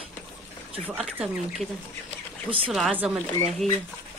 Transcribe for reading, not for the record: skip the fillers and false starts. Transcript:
شوفوا أكتر من كده، بصوا العظمة الإلهية.